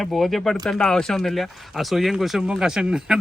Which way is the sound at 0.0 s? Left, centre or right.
Centre.